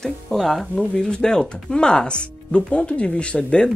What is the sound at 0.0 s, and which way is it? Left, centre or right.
Speech, centre.